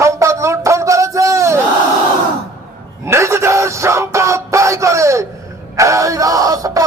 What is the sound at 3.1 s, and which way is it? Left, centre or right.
Speech, right.